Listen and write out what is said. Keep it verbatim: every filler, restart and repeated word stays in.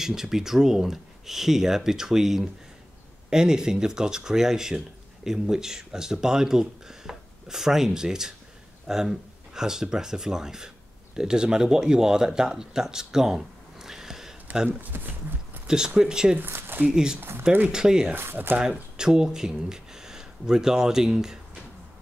To be drawn here between anything of God's creation in which, as the Bible frames it, um, has the breath of life. It doesn't matter what you are, that, that that's gone. Um, the scripture is very clear about talking regarding